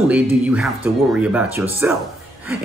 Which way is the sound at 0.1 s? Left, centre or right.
Centre.